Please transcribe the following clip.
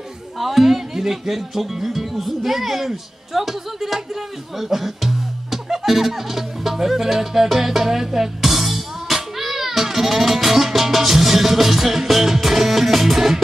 Ama Dilekleri çok büyük, uzun dilek dilemiş. Çok uzun dilek dilemiş bu.